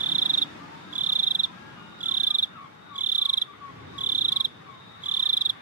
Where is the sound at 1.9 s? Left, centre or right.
Centre.